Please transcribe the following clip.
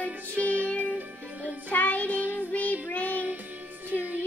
Cheer. The tidings we bring to